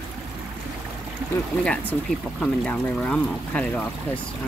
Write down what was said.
We got some people coming down river. I'm going to cut it off because